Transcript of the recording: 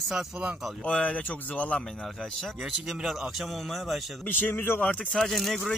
Saat falan kalıyor. O öyle çok zıvalanmayın arkadaşlar. Gerçekten biraz akşam olmaya başladı. Bir şeyimiz yok artık, sadece Negro.